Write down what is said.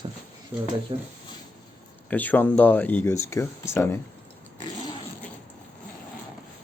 Şöyle ki. Evet, şu an daha iyi gözüküyor. Bir saniye.